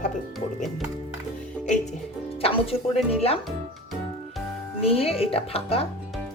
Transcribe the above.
ভাবে করবেন। এই যে চামচে করে নিলাম, নিয়ে এটা ফাঁকা।